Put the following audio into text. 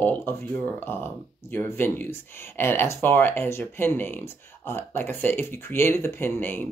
All of your venues. And as far as your pen names, like I said, if you created the pen name,